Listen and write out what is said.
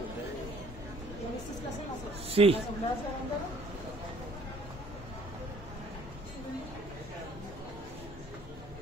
Sí.